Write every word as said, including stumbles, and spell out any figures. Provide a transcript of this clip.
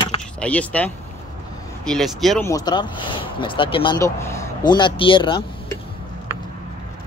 Ahí está. Y les quiero mostrar, me está quemando una tierra.